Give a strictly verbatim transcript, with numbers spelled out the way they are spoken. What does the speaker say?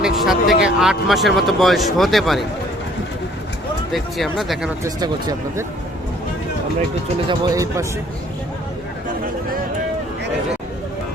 সাত থেকে আট মাসের মতো বয়স হতে পারে। দেখছি আমরা, দেখানোর চেষ্টা করছি আপনাদের। আমরা একটু চলে যাব এই পাশে। এই যে।